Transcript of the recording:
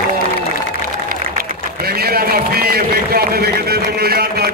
Premiera va fi efectuată de către domnul Ioan.